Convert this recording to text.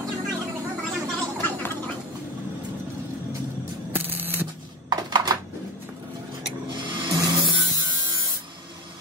(no speech)